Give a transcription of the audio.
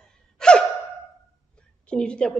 Can you do that with